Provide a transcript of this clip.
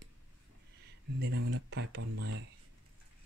And then I'm going to pipe on my